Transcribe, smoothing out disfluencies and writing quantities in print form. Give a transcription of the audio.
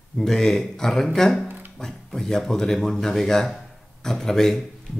De arrancar, bueno, pues ya podremos navegar a través.